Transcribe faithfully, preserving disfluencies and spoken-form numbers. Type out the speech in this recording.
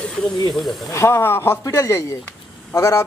तुरंत ये हो जाता है ना? हाँ हाँ, हॉस्पिटल जाइए अगर आप।